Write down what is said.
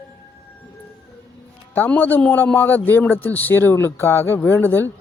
தமது மூலமாக தேவனிடத்தில் சேருவர்களுக்காக வேண்டுதல்.